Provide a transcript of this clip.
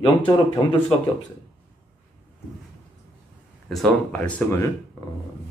영적으로 병들 수밖에 없어요. 그래서 말씀을